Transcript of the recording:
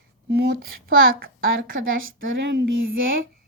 Mutfak. Arkadaşlarım bize.